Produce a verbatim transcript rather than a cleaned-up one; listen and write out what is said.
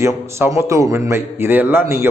சமத்துவமின்மை, இதையெல்லாம் நீங்கள்.